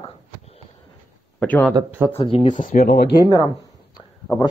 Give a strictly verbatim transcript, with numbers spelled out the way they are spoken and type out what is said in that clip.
Почему надо подписаться Дениса Смирнова геймера?